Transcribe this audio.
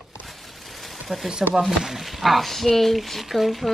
Enquanto isso eu vou arrumando. Ó. Gente, como